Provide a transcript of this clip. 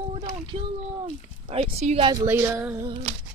Don't kill him. Alright, see you guys later.